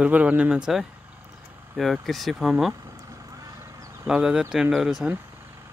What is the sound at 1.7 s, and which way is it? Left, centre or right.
Speech, centre.